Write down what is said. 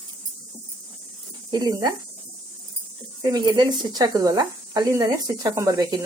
ಇಲ್ಲಿಂದ ಸೇಮ್ ಎಲ್ಲೆಲ್ಲಿ ಸ್ಟಿಚ್ ಹಾಕಿದ್ವಲ್ಲ ಅಲ್ಲಿಂದನೇ ಸ್ಟಿಚ್ ಹಾಕೊಂಡ್ಬರ್ಬೇಕು.